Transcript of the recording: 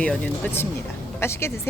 연휴는 끝입니다. 맛있게 드세요.